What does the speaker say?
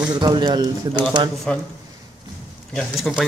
El cable al CPU fan. Fan. Gracias, compañero.